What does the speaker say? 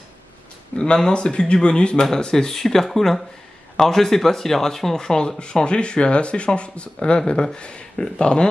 Maintenant, c'est plus que du bonus, bah, c'est super cool, hein. Alors je sais pas si les rations ont changé, je suis assez changé. Pardon.